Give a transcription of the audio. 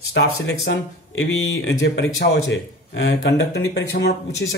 Staff selection એવી જે પરીક્ષાઓ છે, કંડક્ટરની પરીક્ષામાં પૂછી શકે.